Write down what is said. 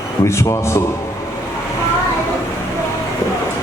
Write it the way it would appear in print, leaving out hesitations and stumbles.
വിശ്വാസവും.